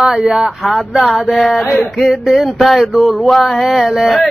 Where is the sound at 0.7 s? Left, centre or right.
Centre.